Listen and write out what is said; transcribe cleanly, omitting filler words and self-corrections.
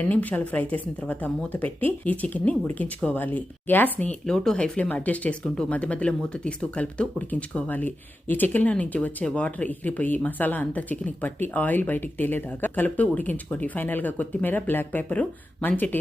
2 నిమిషాలు ఫ్రై చేసిన తర్వాత మూత పెట్టి ఈ చికెన్ని ఉడికించుకోవాలి. గ్యాస్ని లో to high flame adjust చేసుకుంటూ మధ్య మధ్యలో మూత తీస్తూ కలుపుతూ ఉడికించుకోవాలి. ఈ చికెన్లో నుంచి వచ్చే వాటర్ ఎగిరిపోయి మసాలా అంతా చికెన్కి పట్టి ఆయిల్ బయటికి తేలేదాకా కలుపుతూ ఉడికించుకోండి. ఫైనల్గా కొత్తిమీర, బ్లాక్ పెప్పరు, మంచి.